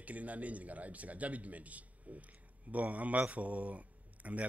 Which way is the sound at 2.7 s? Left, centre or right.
Right.